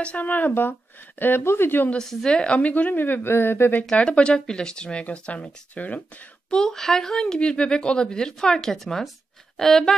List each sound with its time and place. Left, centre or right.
0.2 s a woman's voice: left
1.2 s speech: left
2.0 s a woman's voice: centre; by 3.7 s left
3.9 s speech: left
6.5 s a woman's voice: centre